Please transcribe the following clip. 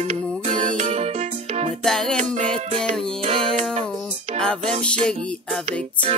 Mouri. Mwen ta renmen genyen w avè m cheri, avèk ti.